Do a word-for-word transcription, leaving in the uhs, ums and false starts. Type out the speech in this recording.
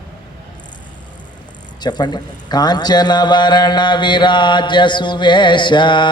చెప్పండి. కాంచన వరణ విరాజ సువేష.